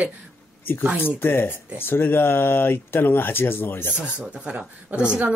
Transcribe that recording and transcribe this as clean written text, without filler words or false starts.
行くっつって、それが行ったのが8月の終わりだから。そうそう。だから、私が。